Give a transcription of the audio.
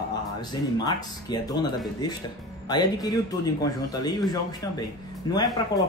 A ZeniMax, que é dona da Bethesda, aí adquiriu tudo em conjunto ali e os jogos também. Não é para colocar.